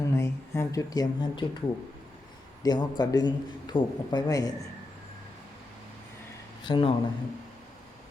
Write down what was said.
างใน ห้ามจุดเตียน ห้ามจุดธูป เดี๋ยวเฮาก็ดึงธูปออกไปไว้ข้างนอกนะครับ